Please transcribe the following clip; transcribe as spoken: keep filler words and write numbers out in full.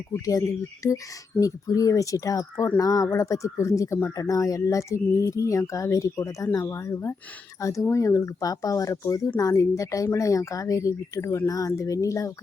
கூட்டியாந்து விட்டு இன்றைக்கி புரிய வச்சுட்டா. அப்போது நான் அவளை பற்றி புரிஞ்சிக்க மாட்டேனா? எல்லாத்தையும் மீறி என் காவேரி கூட தான் நான் வாழ்வேன். அதுவும் எங்களுக்கு பாப்பா வரப்போது, நான் இந்த டைமில் என் காவேரியை விட்டுடுவேனா? அந்த வெண்ணிலாவுக்கு.